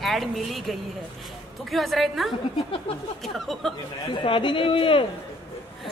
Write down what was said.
Add मिली गई है। तू क्यों हंस रहा है इतना? क्या हुआ? शादी नहीं हुई है।